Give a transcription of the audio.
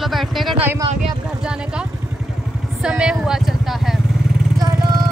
बैठने का टाइम आ गया, अब घर जाने का समय हुआ चलता है। चलो।